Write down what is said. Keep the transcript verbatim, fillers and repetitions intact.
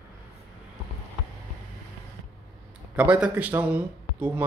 Gabarito a questão um, turma.